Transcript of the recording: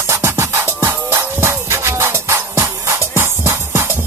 (no speech)